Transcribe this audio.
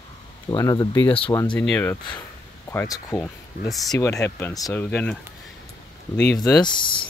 One of the biggest ones in Europe. Quite cool. Let's see what happens. So we're gonna leave this.